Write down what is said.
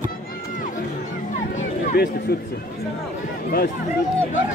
Peste, sutse. Basta.